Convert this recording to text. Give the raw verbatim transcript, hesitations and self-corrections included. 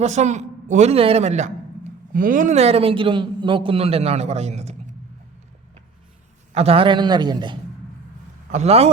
ദിവസം ഒരു നേരമല്ല, മൂന്ന് നേരമെങ്കിലും നോക്കുന്നുണ്ടെന്നാണ് പറയുന്നത്. അതാരാണെന്നറിയണ്ടേ? അള്ളാഹു.